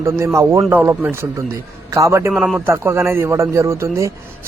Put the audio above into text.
ఉంటుంది, మా own developments ఉంటుంది. కాబట్టి మనము తక్కువగా అనేది ఇవ్వడం జరుగుతుంది.